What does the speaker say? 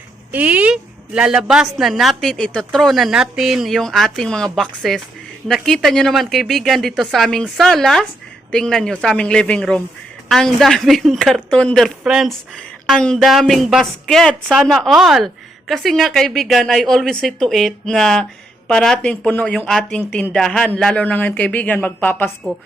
Ilalabas na natin, itotro na natin yung ating mga boxes. Nakita nyo naman, kaibigan, dito sa aming salas. Tingnan nyo sa aming living room. Ang daming karton, dear friends. Ang daming basket. Sana all. Kasi nga, kaibigan, I always say to it na parating puno yung ating tindahan. Lalo na ngayon, kaibigan, magpapasko.